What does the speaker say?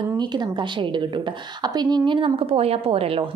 ഭംഗിക്ക് നമുക്ക് ആ ഷെയ്ഡ് കിട്ടും കേട്ടോ. അപ്പോൾ ഇനി ഇങ്ങനെ നമുക്ക് പോയാൽ പോരല്ലോ.